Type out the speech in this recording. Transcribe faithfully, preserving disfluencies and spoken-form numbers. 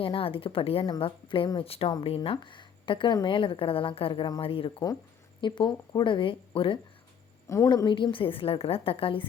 ஏன்னா அதிகப்படியாக நம்ம ஃப்ளேம் வச்சிட்டோம் அப்படின்னா டக்குன்னு மேலே இருக்கிறதெல்லாம் கருகிற மாதிரி இருக்கும். இப்போது கூடவே ஒரு மூணு மீடியம் சைஸில் இருக்கிற தக்காளி.